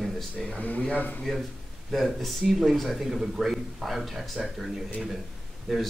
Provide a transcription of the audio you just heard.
In this state. I mean, we have the seedlings, I think, of a great biotech sector in New Haven. There's